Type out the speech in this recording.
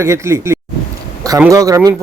घेतली. खामगाव ग्रामीण.